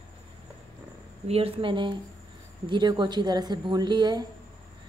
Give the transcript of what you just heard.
Viewers, मैंने ज़ीरे को अच्छी तरह से भून लिया है।